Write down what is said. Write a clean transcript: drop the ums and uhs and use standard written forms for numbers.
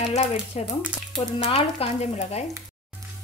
நல்லா வெடித்ததும் ஒரு 4 காஞ்ச மிளகாய்.